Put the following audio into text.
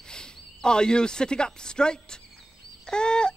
Are you sitting up straight?